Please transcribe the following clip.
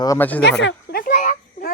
Matches they.